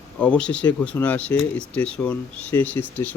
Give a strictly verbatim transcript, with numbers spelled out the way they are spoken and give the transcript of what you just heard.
অবশেষে ঘোষণা আসে, স্টেশন শেষ স্টেশন।